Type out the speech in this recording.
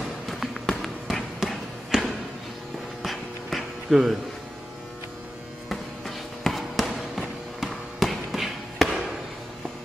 Good.